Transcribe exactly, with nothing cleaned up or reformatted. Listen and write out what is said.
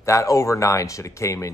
That over nine should have came in.